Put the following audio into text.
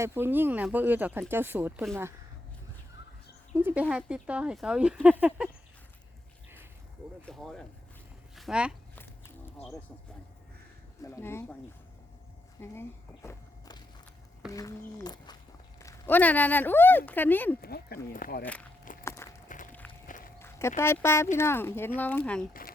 ผู้หญิงน่ะบ่อืดดอกคันเจ้าสูตรเพิ่นว่า มึงจะไปหาติดต่อให้เขาอยู่ Såg du inte haren? วะ Ja, hare som sprang mellan Nej. Husvagnen. ไหน นี่ โอ้นั่นนั่นนั่นอุ้ยkanin. Ja, kanin, hare. กระต่ายป่าพี่น้อง เห็นว่าวังหัน